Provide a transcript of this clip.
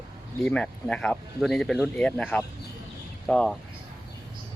D-Max นะครับ รุ่นนี้จะเป็นรุ่น S นะครับ ก็